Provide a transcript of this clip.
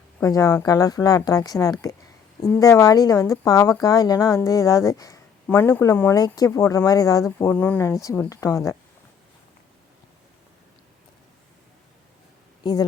கொஞ்சம் கலர்ஃபுல்லாக அட்ராக்ஷனாக இருக்குது. இந்த வாளியில் வந்து பாவக்காய் இல்லைனா வந்து ஏதாவது மண்ணுக்குள்ளே முளைக்க போடுற மாதிரி ஏதாவது போடணும்னு நினச்சி விட்டுட்டோம் அதை. இதில்.